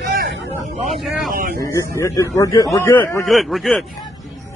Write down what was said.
Calm down. We're good. We're good. We're good. We're good.